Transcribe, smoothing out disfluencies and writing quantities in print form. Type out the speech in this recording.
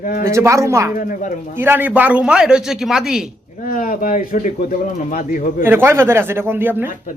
এটা হচ্ছে বারহুমা। ইরানি বারহুমা। ইরানি বারহুমা, এটা হচ্ছে কি মাদি? এটা ভাই সঠিক করতে পারলাম না, মাদি হবে। এটা কয় ফেদার আছে এটা কোন দিয়ে আপনি? 8।